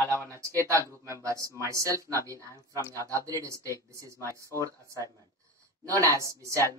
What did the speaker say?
Our Nachiketa group members, myself Naveen, I am from Yadadri district. This is my fourth assignment, known as Missile.